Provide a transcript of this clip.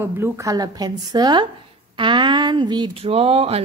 Blue color pencil and we draw a